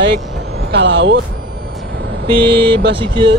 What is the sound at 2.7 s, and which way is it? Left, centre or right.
Speech, centre.